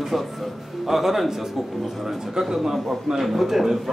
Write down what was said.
А гарантия, сколько у нас гарантия? Как она обыкновенная? Вот это.